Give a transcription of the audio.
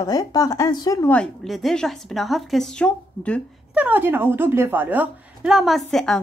Par un seul noyau اللي déjà حسبناها في question 2. إذا غادي نعوضو ب les valeurs. La masse, c'est 1.